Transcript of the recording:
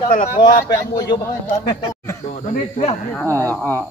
សិលធម៌ពាក់មួយយប់ អ។